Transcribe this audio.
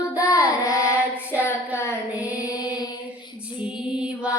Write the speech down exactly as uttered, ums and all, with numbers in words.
ರಕ್ಷಕನೇ ಜೀವ.